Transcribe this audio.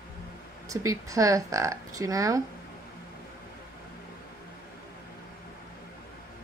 to be perfect, you know?